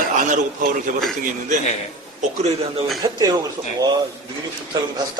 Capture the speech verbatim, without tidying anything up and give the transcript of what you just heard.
아날로그 파워를 개발했던 게 있는데 네. 업그레이드 한다고 했대요. 그래서 네. 와, 능력 좋다. 그러고 가서.